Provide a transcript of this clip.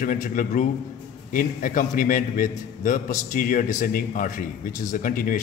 Interventricular groove in accompaniment with the posterior descending artery, which is a continuation.